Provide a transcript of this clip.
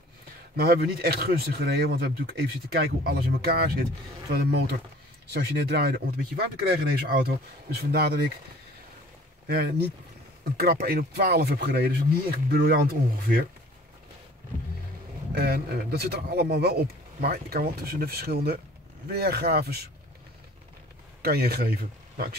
Nou hebben we niet echt gunstig gereden, want we hebben natuurlijk even zitten kijken hoe alles in elkaar zit. Terwijl de motor stationair draaide om het een beetje warm te krijgen in deze auto. Dus vandaar dat ik niet een krappe 1 op 12 heb gereden. Dus niet echt briljant ongeveer. En dat zit er allemaal wel op. Maar je kan wel tussen de verschillende weergaves kan je geven. Nou, ik